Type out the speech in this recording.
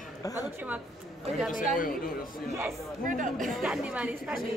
I look you up. Yes! Standing, man, he's standing.